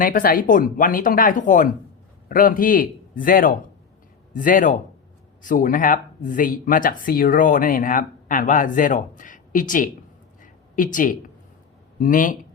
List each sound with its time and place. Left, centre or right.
0.0 s speech: left
10.4 s a sound: left
11.9 s speech: left